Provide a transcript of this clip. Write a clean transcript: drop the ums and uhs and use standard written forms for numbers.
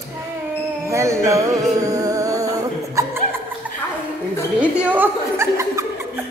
Hello. Video.